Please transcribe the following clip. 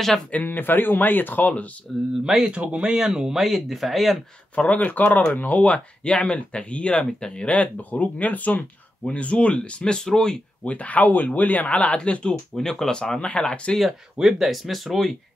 اكتشف ان فريقه ميت خالص، ميت هجوميا وميت دفاعيا. فالراجل قرر ان هو يعمل تغييره من التغييرات بخروج نيلسون ونزول سميث روي وتحول ويليان على عدلته ونيكولاس على الناحية العكسيه، ويبدا سميث روي.